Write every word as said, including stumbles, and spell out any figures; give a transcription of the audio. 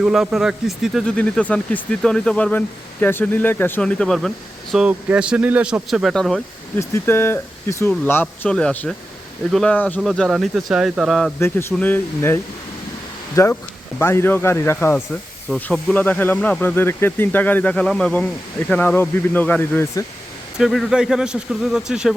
এগুলো আপনারা কিস্তিতে যদি নিতে চান কিস্তিতেও নিতে পারবেন, ক্যাশে নিলে ক্যাশেও নিতে পারবেন। সো ক্যাশে নিলে সবচেয়ে বেটার হয়, কিস্তিতে কিছু লাভ চলে আসে। এগুলা আসলে যারা নিতে চায় তারা দেখে শুনে নেয়। যাই হোক, বাহিরেও গাড়ি রাখা আছে, তো সবগুলা দেখাইলাম না আপনাদেরকে, তিনটা গাড়ি দেখালাম এবং এখানে আরও বিভিন্ন গাড়ি রয়েছে। আজকের ভিডিওটা এখানে শেষ করতে যাচ্ছি। সে।